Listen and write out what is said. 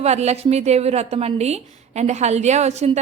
వరలక్ష్మీదేవి వ్రతం అండి. అండ్ హల్దియా వచ్చిన